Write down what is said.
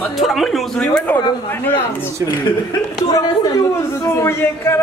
Turamunyuzuye we none. Turakunyuzuye.